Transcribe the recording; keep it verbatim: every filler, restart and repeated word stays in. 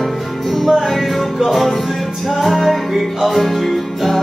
ไม่รู้ก่อนสุดท้ายไม่เอาจุดตา